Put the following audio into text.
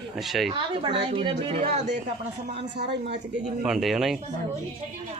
اچھا جی۔ آ وی بنائی ویرے ویڈیو، آ دیکھ اپنا سامان سارا ہی مچ گیا جی۔ بھانڈے ہنا جی۔